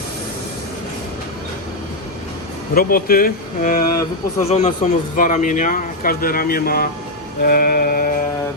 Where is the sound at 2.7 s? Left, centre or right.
Left.